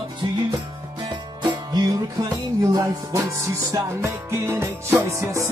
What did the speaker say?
Up to you. You reclaim your life once you start making a choice. Yes.